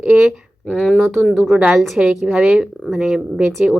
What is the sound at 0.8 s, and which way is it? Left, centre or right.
Speech, centre.